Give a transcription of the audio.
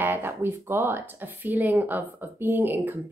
That we've got a feeling of being incomplete.